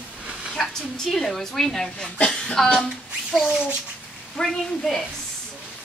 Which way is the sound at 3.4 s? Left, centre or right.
Centre.